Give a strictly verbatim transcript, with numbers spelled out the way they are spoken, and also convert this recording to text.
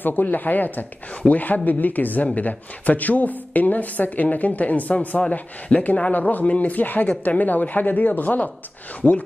في كل حياتك، ويحبب ليك الذنب ده، فتشوف إن نفسك انك انت إنسان صالح، لكن على الرغم ان في حاجة بتعملها والحاجة ديت غلط.